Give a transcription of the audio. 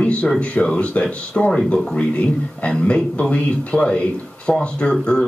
Research shows that storybook reading and make-believe play foster early.